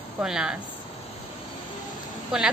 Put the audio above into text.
Con las